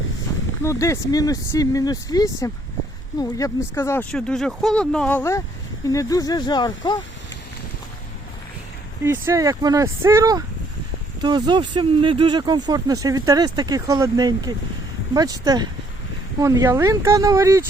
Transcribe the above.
Ну, десь мінус 7, мінус 8. Ну, я б не сказала, що дуже холодно, але і не дуже жарко. І ще як воно сиро, то зовсім не дуже комфортно, ще вітерець такий холодненький. Бачите, вон ялинка новорічна.